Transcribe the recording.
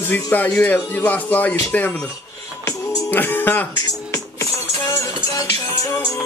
You thought you lost all your stamina.